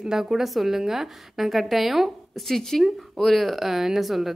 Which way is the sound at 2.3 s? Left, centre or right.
Centre.